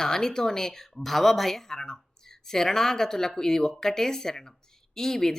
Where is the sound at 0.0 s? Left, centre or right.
Centre.